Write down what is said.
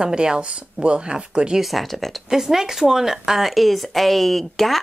Somebody else will have good use out of it. This next one is a Gap.